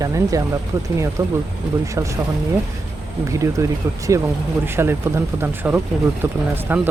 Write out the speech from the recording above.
জানেন যে আমরা প্রতিনিয়ত বরিশাল শহর নিয়ে ভিডিও তৈরি করছি এবং বরিশালের প্রধান প্রধান সড়ক, গুরুত্বপূর্ণ স্থান।